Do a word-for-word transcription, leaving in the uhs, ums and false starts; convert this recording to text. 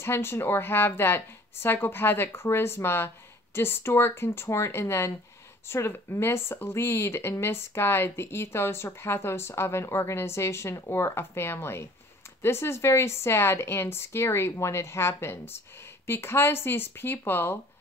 Attention or have that psychopathic charisma distort, contort, and then sort of mislead and misguide the ethos or pathos of an organization or a family. This is very sad and scary when it happens because these people